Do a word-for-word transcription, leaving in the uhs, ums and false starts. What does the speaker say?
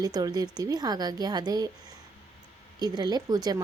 ತೊಳೆದಿರ್ತೀವಿ, ಹಾಗಾಗಿ ಅದೇ ಇದರಲ್ಲೇ ಪೂಜೆ.